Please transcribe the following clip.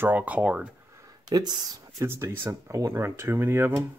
Draw a card. It's decent. I wouldn't run too many of them.